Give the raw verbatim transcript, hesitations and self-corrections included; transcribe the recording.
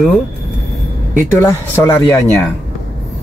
Itulah solarianya.